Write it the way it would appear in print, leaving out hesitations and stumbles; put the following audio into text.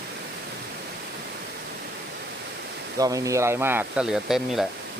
ก็ไม่มีอะไรมากก็เหลือเต็นท์นี่แหละ